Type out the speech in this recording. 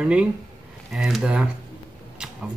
Morning, and I've